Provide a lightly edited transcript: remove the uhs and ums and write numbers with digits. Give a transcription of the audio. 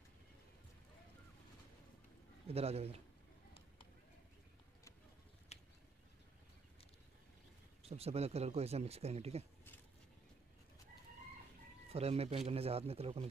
इधर आ जाओ, इधर। सबसे पहले कलर को ऐसे मिक्स करेंगे, ठीक है। फ्रेम में पेंट करने से हाथ में कलर को मिक्स।